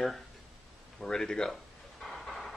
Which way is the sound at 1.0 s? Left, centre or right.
Centre.